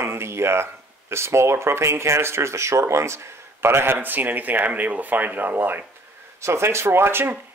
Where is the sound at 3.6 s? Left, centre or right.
Right.